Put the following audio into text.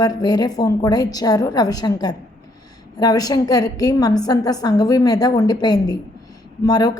వేరే ఫోన్ కూడా ఇచ్చారు రవిశంకర్. రవిశంకర్కి మనసంతా సంఘవి మీద ఉండిపోయింది. మరొక.